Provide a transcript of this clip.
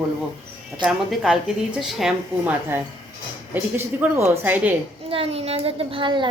বলবো। তার মধ্যে কালকে দিয়েছে শ্যাম্পু মাথায়। এদিকে সেদিকে করবো সাইডে, জানি না, যাতে ভাল লাগে।